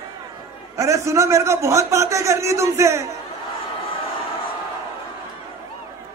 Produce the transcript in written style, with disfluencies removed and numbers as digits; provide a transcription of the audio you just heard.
अरे सुनो, मेरे को बहुत बातें करनी तुमसे।